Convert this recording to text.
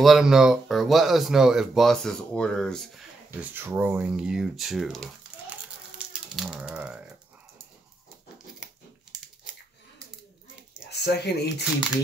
Let them know, or let us know if Boss's Orders is trolling you too. All right. Second ETB.